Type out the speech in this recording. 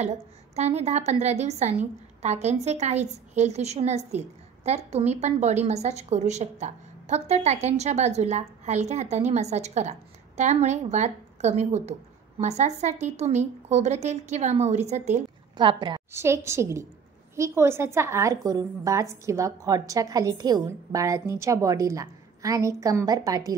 त्याने 10-15 दिवसांनी टाक्यांचे काहीच हेल्थ इश्यू नसतील तर तुम्ही पण बॉडी मसाज करू शकता. फक्त टाक्यांच्या बाजूला हलक्या हाताने मसाज करा, त्यामुळे वात कमी होतो. मसाजसाठी तुम्ही खोबरं तेल किंवा मोहरीचं तेल वापरा. शेक शेगडी ही कोळसाचा आर करून बाज किंवा खॉटच्या खाली ठेवून बाळंतिणीच्या बॉडीला आणि कंबर पाठीला.